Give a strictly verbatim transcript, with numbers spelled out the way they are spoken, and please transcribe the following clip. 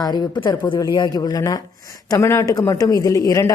அறிவிப்பு தற்போது வெளியாகியுள்ளன. தமிழ்நாட்டுக்கு மட்டும் இதில் இரண்டு.